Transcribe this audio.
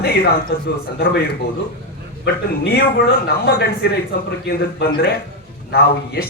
ಇರೋಂಥದ್ದು ಸಂದರ್ಭ ಇರ್ಬೋದು. ಬಟ್ ನೀವುಗಳು ನಮ್ಮ ಗಂಡಸಿ ರೈತ ಸಂಪರ್ಕ ಕೇಂದ್ರಕ್ಕೆ ಬಂದ್ರೆ ನಾವು ಎಷ್ಟು.